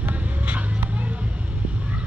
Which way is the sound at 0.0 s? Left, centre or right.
Right.